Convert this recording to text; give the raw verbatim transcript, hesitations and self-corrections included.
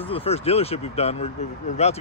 This is the first dealership we've done. We're, we're about to